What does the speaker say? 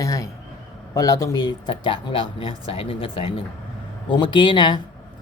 ให้ เพราะเราต้องมีสัจจะของเราเนี่ยสายหนึ่งกับสายหนึ่ง โอ้เมื่อกี้นะ